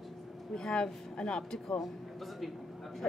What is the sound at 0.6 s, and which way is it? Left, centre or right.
Speech, centre.